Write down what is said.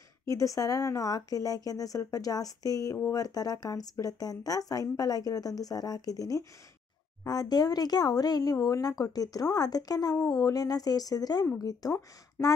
ಇದು ಸರ ನಾನು ಹಾಕಲಿಲ್ಲ, ಯಾಕೆಂದರೆ ಸ್ವಲ್ಪ ಜಾಸ್ತಿ ಓವರ್ ಥರ ಕಾಣಿಸ್ಬಿಡುತ್ತೆ ಅಂತ ಸಿಂಪಲ್ ಆಗಿರೋದೊಂದು ಸರ ಹಾಕಿದ್ದೀನಿ. ದೇವರಿಗೆ ಅವರೇ ಇಲ್ಲಿ ಓಲನ್ನ ಕೊಟ್ಟಿದ್ದರು, ಅದಕ್ಕೆ ನಾವು ಓಲೆನ ಸೇರಿಸಿದ್ರೆ ಮುಗೀತು. ನಾನು.